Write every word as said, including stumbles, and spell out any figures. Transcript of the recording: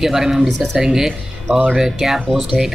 के बारे में हम डिस्कस करेंगे और क्या पोस्ट है।